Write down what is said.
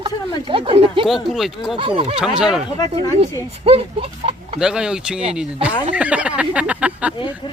1,000원만 주면 돼. 거꾸로 거꾸로 장사를. 더 받진 않지. 내가 여기 증인이 있는데. 아니, 예.